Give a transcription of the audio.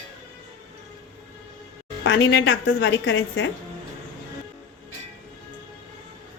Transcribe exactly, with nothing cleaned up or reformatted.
पाणी न टाकताच बारीक करायचं आहे.